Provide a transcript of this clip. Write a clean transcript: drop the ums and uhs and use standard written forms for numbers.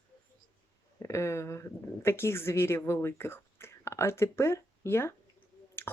таких звірів великих. А тепер я